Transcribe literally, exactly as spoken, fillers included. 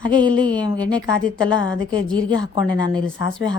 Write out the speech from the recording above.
ಹಾಗೆ ಇಲ್ಲಿ ಎಣ್ಣೆ ಕಾದಿತ್ತಲ್ಲ, ಅದಕ್ಕೆ ಜೀರಿಗೆ ಹಾಕ್ಕೊಂಡೆ ನಾನು. ಇಲ್ಲಿ ಸಾಸಿವೆ.